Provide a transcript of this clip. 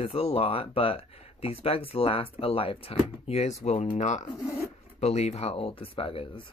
It's a lot, but these bags last a lifetime. You guys will not believe how old this bag is.